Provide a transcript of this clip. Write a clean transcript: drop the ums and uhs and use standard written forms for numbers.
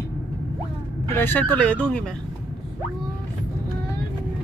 फिर अशर को ले दूंगी मैं।